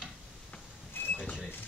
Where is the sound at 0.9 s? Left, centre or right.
Left.